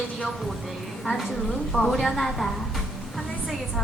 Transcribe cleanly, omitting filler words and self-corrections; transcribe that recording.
모델. 아주 노련하다. 하늘색이 잘.